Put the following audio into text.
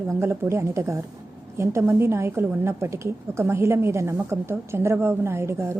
వంగలపూడి అనిత గారు. ఎంతమంది నాయకులు ఉన్నప్పటికీ ఒక మహిళ మీద నమ్మకంతో చంద్రబాబు నాయుడు గారు.